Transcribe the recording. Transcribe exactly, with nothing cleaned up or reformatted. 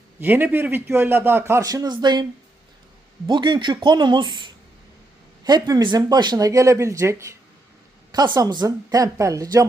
Yeni bir videoyla daha karşınızdayım. Bugünkü konumuz hepimizin başına gelebilecek kasamızın temperli camı.